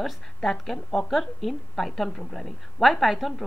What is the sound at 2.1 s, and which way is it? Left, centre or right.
Speech, centre.